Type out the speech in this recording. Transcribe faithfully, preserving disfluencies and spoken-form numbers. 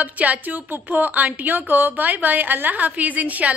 अब चाचू, पुप्पो, आंटियों को बाय बाय, अल्लाह हाफिज, इंशाल्लाह।